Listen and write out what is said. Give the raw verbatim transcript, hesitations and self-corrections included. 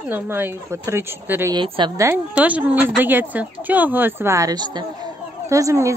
Маю по три-чотири яйця в день. Теж мені здається, чого сваришся? Теж мені